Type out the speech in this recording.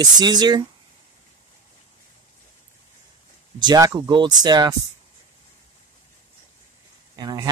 Caesar, Jackal Goldstaff, and I